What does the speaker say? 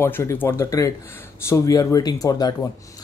Opportunity for the trade, so we are waiting for that one.